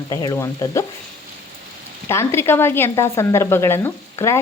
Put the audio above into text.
ಅಂತ ಹೇಳುವಂಥದ್ದು. ತಾಂತ್ರಿಕವಾಗಿ ಅಂತಹ ಸಂದರ್ಭಗಳನ್ನು ಕ್ರ್ಯಾಶ್.